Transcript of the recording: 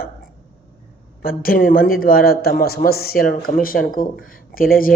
18 మంది ద్వారా తమ సమస్యలను కమిషన్కు తెలియజేయనున్నారు.